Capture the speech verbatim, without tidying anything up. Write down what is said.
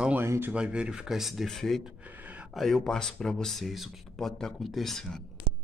Então a gente vai verificar esse defeito. Aí eu passo para vocês o que pode estar acontecendo.